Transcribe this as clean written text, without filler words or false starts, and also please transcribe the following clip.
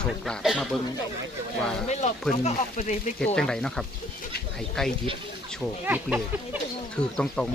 ชคลาภมาเบิ่ง ว่าเพิ่น เฮ็ดจังไดเนาะครับ ให้ไก่หยิบโชคหยิบเลข ถือตรงๆ